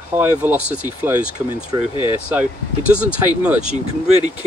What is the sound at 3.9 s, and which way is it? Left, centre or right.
Speech, right.